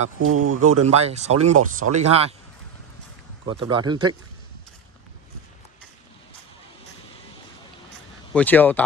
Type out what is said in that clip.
Khu Golden Bay 601, 602 của tập đoàn Hưng Thịnh. Buổi chiều.